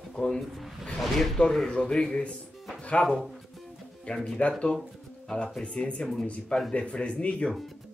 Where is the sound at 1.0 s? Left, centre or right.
Centre.